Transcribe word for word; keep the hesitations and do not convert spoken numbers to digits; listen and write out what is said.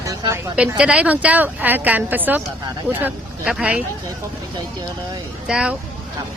เป็นจะได้พ้องเจ้าอาการประสบอุทกภัย ไม่เคยพบไม่เคยเจอเลย เจ้า ครับ.